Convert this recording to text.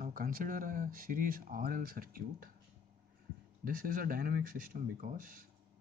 Now consider a series RL circuit. This is a dynamic system because